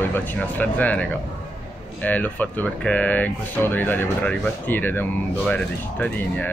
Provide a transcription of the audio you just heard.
Il vaccino AstraZeneca. L'ho fatto perché in questo modo l'Italia potrà ripartire ed è un dovere dei cittadini.